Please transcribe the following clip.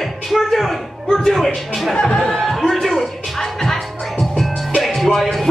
We're doing it! We're doing it! We're doing it! I support you. Thank you, I